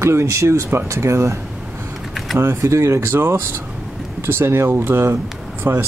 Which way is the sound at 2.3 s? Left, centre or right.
Right.